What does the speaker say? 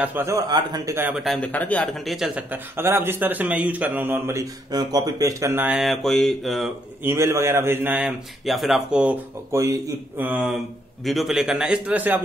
आसपास है और 8 घंटे का यहाँ पे टाइम दिखा रहा है कि 8 घंटे ये चल सकता है। अगर आप जिस तरह से मैं यूज कर रहा हूँ normally copy paste करना है, कोई ईमेल वगैरह भेजना है या फिर आपको कोई वीडियो प्ले करना है, इस तरह से आप।